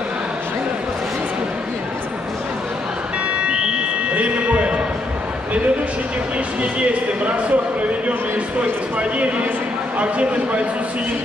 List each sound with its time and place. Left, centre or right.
3.4 s a sound: right
6.6 s speech: right
8.9 s speech: right